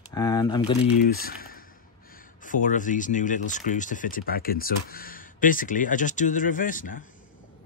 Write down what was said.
And I'm going to use 4 of these new little screws to fit it back in. So basically I just do the reverse now.